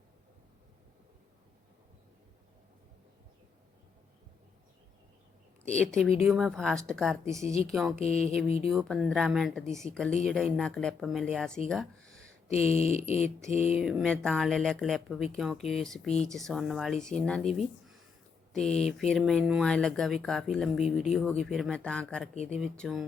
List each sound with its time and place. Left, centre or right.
5.6 s speech: centre
7.9 s mantra: left
8.7 s speech: centre
12.5 s mantra: left
13.7 s speech: centre
18.5 s speech: centre